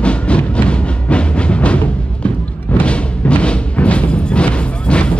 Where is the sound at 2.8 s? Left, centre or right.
Left.